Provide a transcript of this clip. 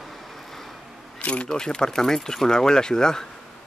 Son 12 apartamentos con agua en la ciudad.